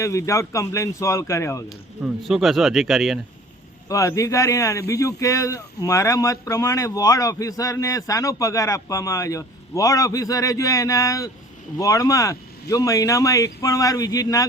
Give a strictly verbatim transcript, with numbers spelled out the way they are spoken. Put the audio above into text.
Without complain solve કર્યા વગર. હમ, શું કહેશો અધિકારીઓને? તો અધિકારીને અને બીજું કે મારા મત પ્રમાણે વોર્ડ ઓફિસરને શાનો પગાર આપવામાં આવે છે? વોર્ડ ઓફિસરે જો એના વોર્ડમાં જો મહિનામાં એક પણ વાર વિઝિટ ના.